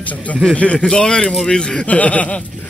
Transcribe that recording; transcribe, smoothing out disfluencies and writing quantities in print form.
Da overimo vizu.